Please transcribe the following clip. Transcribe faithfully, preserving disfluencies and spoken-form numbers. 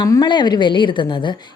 നമ്മളെ അവർ വിലയിരുത്തുന്നത്.